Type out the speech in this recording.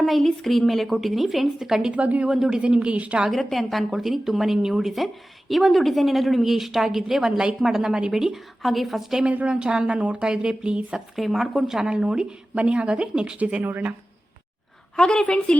ಇಲ್ಲಿ ಸ್ಕ್ರೀನ್ ಮೇಲೆ ಕೊಟ್ಟಿದ್ದೀನಿ. ಫ್ರೆಂಡ್ಸ್, ಖಂಡಿತವಾಗಿಯೂ ಈ ಒಂದು ಡಿಸೈನ್ ನಿಮಗೆ ಇಷ್ಟ ಆಗಿರುತ್ತೆ ಅಂತ ಅನ್ಕೊಳ್ತೀನಿ. ತುಂಬಾ ನ್ಯೂ ಡಿಸೈನ್. ಈ ಒಂದು ಡಿಸೈನ್ ಏನಾದರೂ ನಿಮಗೆ ಇಷ್ಟ ಆಗಿದ್ರೆ ಒಂದು ಲೈಕ್ ಮಾಡೋದನ್ನ ಮರಿಬೇಡಿ. ಹಾಗೆ ಫಸ್ಟ್ ಟೈಮ್ ಏನಾದರೂ ನನ್ನ ಚಾನಲ್ನ ನೋಡ್ತಾ ಇದ್ರೆ ಪ್ಲೀಸ್ ಸಬ್ಸ್ಕ್ರೈಬ್ ಮಾಡ್ಕೊಂಡು ಚಾನಲ್ ನೋಡಿ. ಬನ್ನಿ, ಹಾಗಾದರೆ ನೆಕ್ಸ್ಟ್ ಡಿಸೈನ್ ನೋಡೋಣ. ಹಾಗಾದರೆ ಫ್ರೆಂಡ್ಸ್, ಇಲ್ಲಿ.